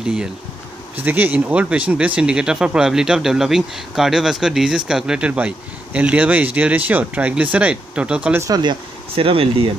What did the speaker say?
फिर देखिए, in old patient best indicator for probability of developing cardiovascular disease calculated by LDL by HDL ratio, triglyceride, total cholesterol या serum LDL।